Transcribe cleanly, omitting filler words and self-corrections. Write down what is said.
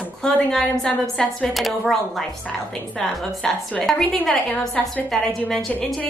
Clothing items I'm obsessed with, and overall lifestyle things that I'm obsessed with. Everything that I am obsessed with that I do mention in today's